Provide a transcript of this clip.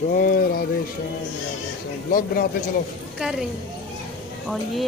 Radhe Shyam Radhe Shyam. Blog बनाते चलो। कर रही हूँ। और ये।